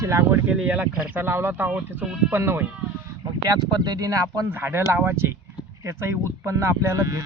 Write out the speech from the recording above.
लागवड केली, याला खर्च लावला तर अहो त्याचं उत्पन्न होईल. मग त्याच पद्धतीने आपण झाडं लावायचे, त्याचंही उत्पन्न आपल्याला भेट.